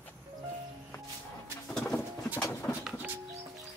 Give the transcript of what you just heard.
(no speech)